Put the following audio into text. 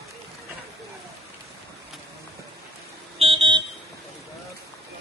(no speech)